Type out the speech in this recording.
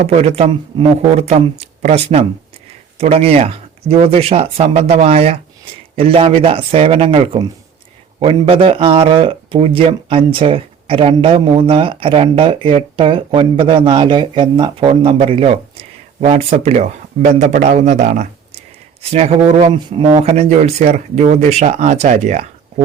പൊരുത്തം, മുഹൂർത്തം, പ്രശ്നം തുടങ്ങിയ ജ്യോതിഷ സംബന്ധമായ എല്ലാവിധ സേവനങ്ങൾക്കും 9605232894 എന്ന ഫോൺ നമ്പറിലോ വാട്സപ്പിലോ ബന്ധപ്പെടാവുന്നതാണ്. സ്നേഹപൂർവം മോഹനൻ ജ്യോത്സ്യർ, ജ്യോതിഷ ആചാര്യ.